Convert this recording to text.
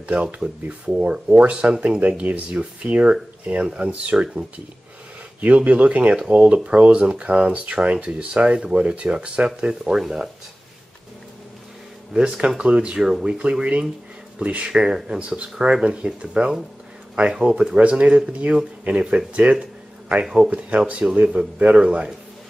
Dealt with before, or something that gives you fear and uncertainty. You'll be looking at all the pros and cons, trying to decide whether to accept it or not. This concludes your weekly reading. Please share and subscribe and hit the bell. I hope it resonated with you, and if it did, I hope it helps you live a better life.